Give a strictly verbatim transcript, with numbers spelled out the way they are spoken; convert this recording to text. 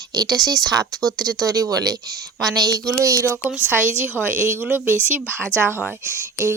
এটা সেই সাতপত্রে তৈরি বলে, মানে এইগুলো এইরকম সাইজই হয়, এইগুলো বেশি ভাজা হয়। এই।